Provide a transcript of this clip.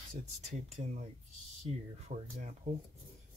It's taped in like here, for example.